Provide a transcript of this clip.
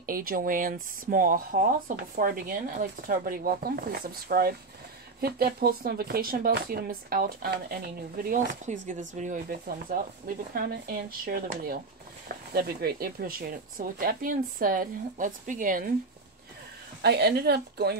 A Joann small haul. So before I begin, I'd like to tell everybody welcome. Please subscribe. Hit that post notification bell so you don't miss out on any new videos. Please give this video a big thumbs up. Leave a comment and share the video. That'd be greatly appreciated. So with that being said, let's begin. I ended up going